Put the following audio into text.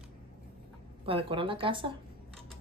Para decorar la casa.